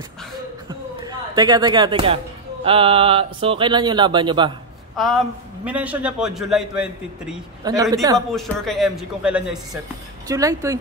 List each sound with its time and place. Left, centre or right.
0.7 s music: centre
2.6 s speech: right
4.9 s a man's voice: centre
8.3 s a man's voice: centre